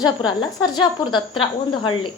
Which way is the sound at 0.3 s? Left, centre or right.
Centre.